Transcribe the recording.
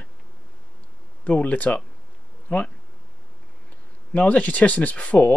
They're all lit up. Right. Now I was actually testing this before.